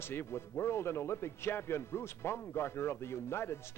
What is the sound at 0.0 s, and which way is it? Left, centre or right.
A man's voice, left.